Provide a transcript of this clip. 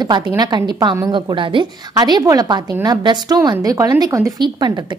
பார்த்தீங்கன்னா கண்டிப்பாக அமுங்கக்கூடாது. அதே போல் பார்த்தீங்கன்னா பிரஸ்ட்டும் வந்து குழந்தைக்கு வந்து ஃபீட் பண்ணுறதுக்கு.